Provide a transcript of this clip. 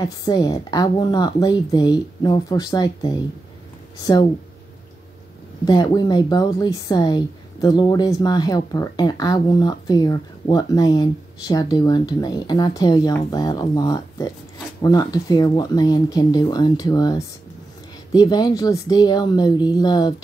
Hath said, I will not leave thee nor forsake thee. So that we may boldly say, the Lord is my helper, and I will not fear what man shall do unto me. And I tell y'all that a lot, that we're not to fear what man can do unto us. The evangelist D.L. Moody loved